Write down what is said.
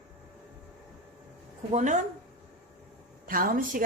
그거는 다음 시간.